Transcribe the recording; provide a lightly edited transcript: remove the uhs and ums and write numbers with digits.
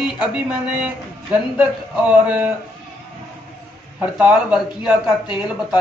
अभी मैंने गंधक और हड़ताल वर्किया का तेल बताया।